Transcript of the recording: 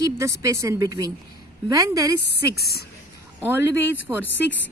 Keep the space in between. When there is 6, always for 6.